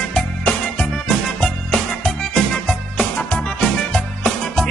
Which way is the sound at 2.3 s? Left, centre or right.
Centre.